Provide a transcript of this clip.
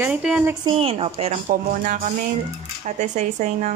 Ganito yan, Lexine. O, perang po muna kami. Ate Saysay ng